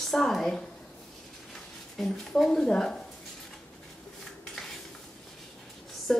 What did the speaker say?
Side and fold it up so